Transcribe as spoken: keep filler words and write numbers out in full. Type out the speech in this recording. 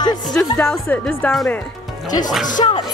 Just, just douse it. Just down it. Just shut.